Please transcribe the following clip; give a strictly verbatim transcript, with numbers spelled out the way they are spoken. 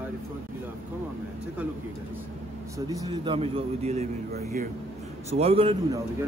The front wheel off. Come on, man, take a look here, guys. So this is the damage what we're dealing with right here. So what we're gonna do now, we're gonna